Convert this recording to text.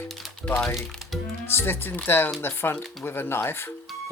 By slitting down the front with a knife.